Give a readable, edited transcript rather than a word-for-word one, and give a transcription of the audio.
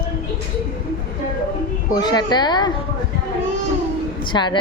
খোসাটা ছাড়া।